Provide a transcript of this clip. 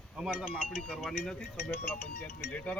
અમારે તો માપણી કરવાની નથી, તમે પેલા પંચાયતને લેટર.